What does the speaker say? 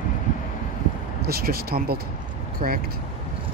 This just tumbled, cracked.